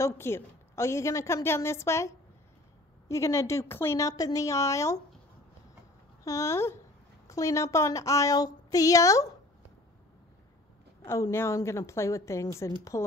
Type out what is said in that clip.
So cute. Oh, you going to come down this way? You going to do clean up in the aisle? Huh? Clean up on aisle Theo? Oh, now I'm going to play with things and pull